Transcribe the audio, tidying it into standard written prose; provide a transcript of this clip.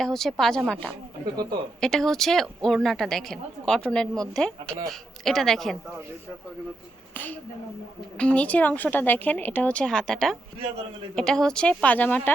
এটা হচ্ছে পাজামাটা, এটা হচ্ছে ওড়নাটা দেখেন কটনের মধ্যে। এটা দেখেন নিচের অংশটা দেখেন, এটা হচ্ছে হাতাটা, এটা হচ্ছে পাজামাটা।